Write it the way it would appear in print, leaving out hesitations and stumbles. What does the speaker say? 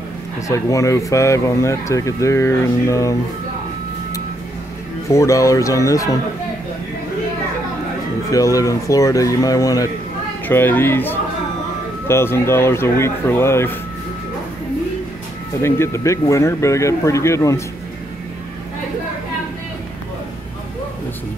It's like 105 on that ticket there, and $4 on this one. So if y'all live in Florida, you might want to try these. $1,000 a week for life. I didn't get the big winner, but I got pretty good ones. This is